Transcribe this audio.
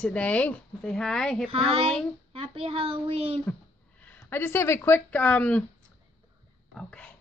Today. Say hi. Happy Halloween. Happy Halloween. I just have a quick, okay.